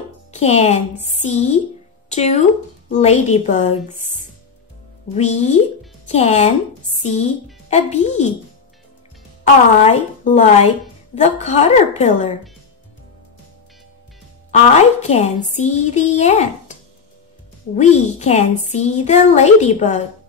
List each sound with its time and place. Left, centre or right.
0.3 s a woman's voice: centre
5.1 s a woman's voice: centre
9.8 s a woman's voice: centre
14.5 s a woman's voice: centre
17.7 s a woman's voice: centre